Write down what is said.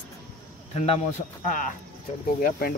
ठंडा मौसम। चढ़ तो गया पैंट।